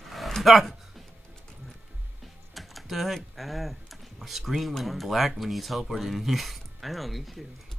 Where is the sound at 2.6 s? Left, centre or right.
Centre.